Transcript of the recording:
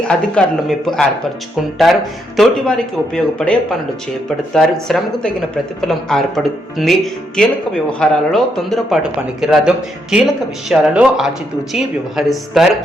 అధికారుల మెప్పు ఏర్పరచుకుంటారు. తోటి వారికి ఉపయోగపడే పనులు చేపడతారు. శ్రమకు తగిన ప్రతిఫలం ఏర్పడుతుంది. కీలక వ్యవహారాలలో తొందరపాటు పనికిరాదు. కీలక విషయాలలో ఆచితూచి వ్యవహరిస్తారు.